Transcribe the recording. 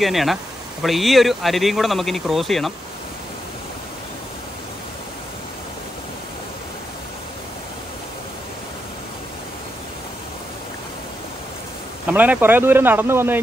തന്നെയാണ്. അപ്പോൾ ഈ ഒരു അരുവിയും കൂടെ നമുക്കിനി ക്രോസ് ചെയ്യണം. നമ്മളങ്ങനെ കുറേ ദൂരം നടന്നു വന്നു.